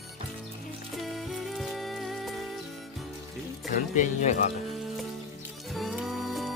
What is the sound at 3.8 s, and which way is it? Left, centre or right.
Speech, left.